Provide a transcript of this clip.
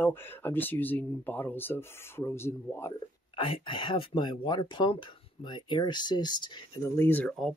I'm just using bottles of frozen water. I have my water pump, my air assist, and the laser all